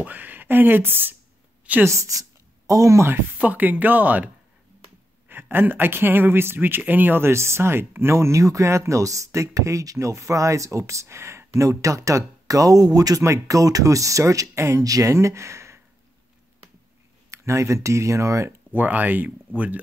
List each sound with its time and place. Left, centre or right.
0.0 s speech: right
1.9 s speech: right
3.3 s speech: right
5.3 s speech: right
13.2 s speech: right
17.3 s speech: right
18.7 s speech: right